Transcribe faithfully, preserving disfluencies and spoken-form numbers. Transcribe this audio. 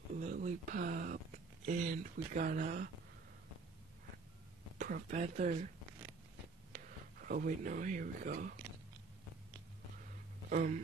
Lillipup, and we got a Professor. Oh wait, no, here we go. Um.